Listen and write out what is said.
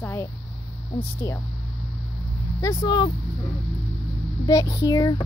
And steel. This little bit here